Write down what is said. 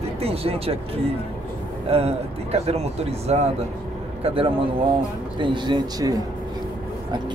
Tem gente aqui, tem cadeira motorizada, cadeira manual, tem gente aqui.